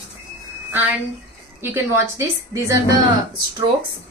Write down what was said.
And you can watch this. These are the strokes.